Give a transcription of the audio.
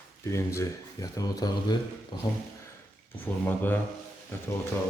Birinci yataq otağıdır. Baxın, bu formada yataq otağı.